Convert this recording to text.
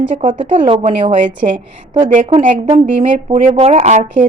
যে কতটা লোভনীয় হয়েছে। তো দেখুন একদম ডিমের পুরে বড়া, আর খেতে।